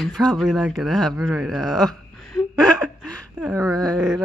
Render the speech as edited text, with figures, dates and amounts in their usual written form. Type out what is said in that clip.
Probably not going to happen right now. All right.